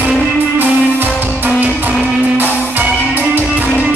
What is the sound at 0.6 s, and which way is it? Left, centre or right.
Music, right.